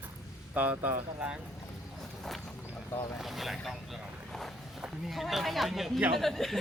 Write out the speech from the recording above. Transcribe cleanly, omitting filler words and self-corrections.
ต่อต่อ ต่อไป มีหลายกล้องเรื่องเอา เขาให้ขยับ เดี๋ยว